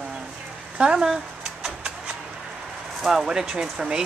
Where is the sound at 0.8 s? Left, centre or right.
Centre.